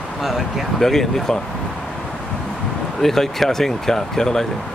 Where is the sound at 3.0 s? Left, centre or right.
Centre.